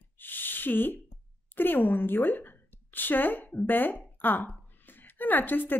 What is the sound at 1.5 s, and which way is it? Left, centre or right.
A woman's voice, left.